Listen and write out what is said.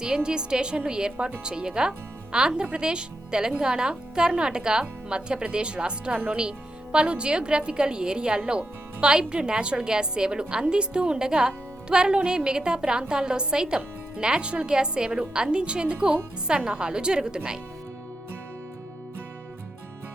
CNG స్టేషన్లు ఏర్పాటు చేయగా, ఆంధ్రప్రదేశ్, తెలంగాణ, కర్ణాటక, మధ్యప్రదేశ్ రాష్ట్రాల్లోని పలు జియోగ్రఫికల్ ఏరియాల్లో piped natural gas సేవలు అందిస్తూ ఉండగా, త్వరలోనే మిగతా ప్రాంతాల్లో సైతం నేచురల్ గ్యాస్ సేవలు అందించేందుకు సన్నాహాలు జరుగుతున్నాయి.